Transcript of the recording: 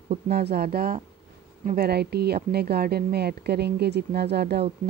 उतना ज़्यादा वैरायटी अपने गार्डन में ऐड करेंगे, जितना ज़्यादा उतना।